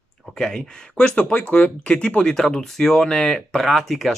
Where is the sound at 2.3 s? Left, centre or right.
Centre.